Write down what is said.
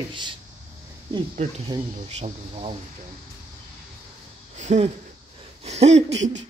He pretend there's something wrong with him.